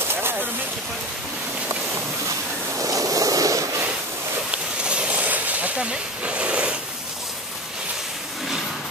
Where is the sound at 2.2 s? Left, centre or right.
Right.